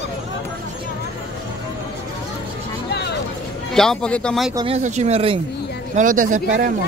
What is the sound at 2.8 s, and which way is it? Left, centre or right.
Music, left.